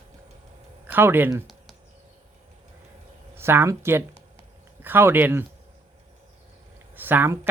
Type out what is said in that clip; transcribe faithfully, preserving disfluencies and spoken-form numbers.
เข้าเด่น สามเจ็ด เข้าเด่น สาม